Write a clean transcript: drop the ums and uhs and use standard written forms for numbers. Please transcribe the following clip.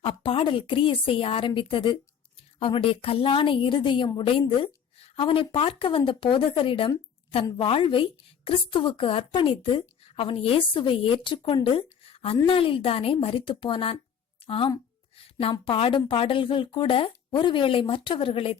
அப்பாடல் கிரியை செய்ய ஆரம்பித்தது. அவனுடைய கல்லான இருதயம் உடைந்து அவனை பார்க்க வந்த போதகரிடம் தன் வாழ்வை கிறிஸ்துவுக்கு அர்ப்பணித்து அவன் இயேசுவை ஏற்றுக்கொண்டு அந்நாளில் தானே மரித்து போனான். ஆம், நாம் பாடும் பாடல்கள் கூட ஒருவேளை மற்றவர்களை